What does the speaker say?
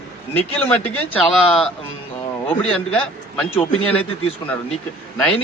నిఖిల్ మట్టికి చాలా ఒబిడియంట్ గా మంచి ఒపీనియన్ అయితే తీసుకున్నాడు. నైనిక.